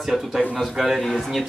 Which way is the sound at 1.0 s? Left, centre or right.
Centre.